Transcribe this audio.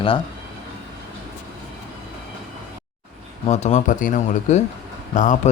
மொத்தமாக பார்த்தீங்கன்னா உங்களுக்கு 40.